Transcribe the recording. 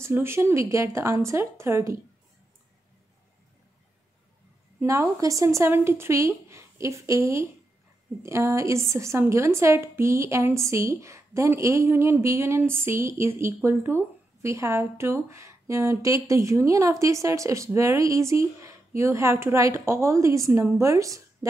Solution, we get the answer 30. Now question 73, if A is some given set B and C, then A union B union C is equal to, we have to take the union of these sets. It's very easy. You have to write all these numbers.